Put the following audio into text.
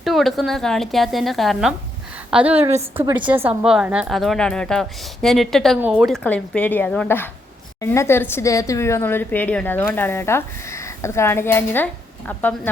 ഇട്ട് കൊടുക്കുന്നത് കാണിക്കാത്തതിന്റെ കാരണം അതൊരു റിസ്ക് പിടിച്ച സംഭവമാണ്. അതുകൊണ്ടാണ് കേട്ടോ ഞാൻ ഇട്ടിട്ടങ്ങ് ഓടിക്കളയും, പേടിയാണ്. അതുകൊണ്ടാണ് എണ്ണ തെറിച്ച് ദേഹത്ത് വീഴുമെന്നുള്ളൊരു പേടിയുണ്ട്, അതുകൊണ്ടാണ് കേട്ടോ അത് കാണിക്കാഞ്ഞത്. അപ്പം.